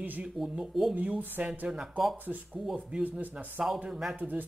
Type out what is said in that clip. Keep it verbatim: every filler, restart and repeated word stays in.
O O'Neill Center na Cox School of Business na Southern Methodist.